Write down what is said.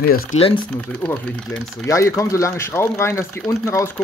Ne, das glänzt nur so, die Oberfläche glänzt so. Ja, hier kommen so lange Schrauben rein, dass die unten rausgucken.